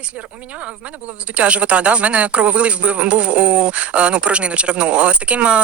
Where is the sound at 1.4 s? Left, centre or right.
Right.